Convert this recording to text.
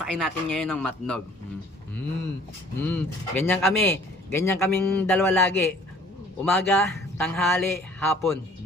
Kain natin ngayon ng matnog. Ganyan kami. Ganyan kaming dalawa lagi. Umaga, tanghali, hapon.